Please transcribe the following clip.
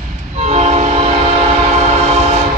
(no speech)